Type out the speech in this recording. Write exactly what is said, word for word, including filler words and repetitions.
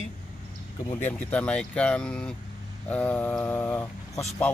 Kemudian kita naikkan uh, horsepower.